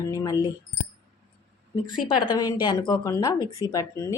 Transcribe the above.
మళ్ళీ మిక్సీ పడతాం ఏంటి అనుకోకుండా మిక్సీ పట్టింది.